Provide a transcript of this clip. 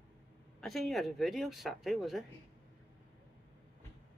I think you had a video Saturday, was it?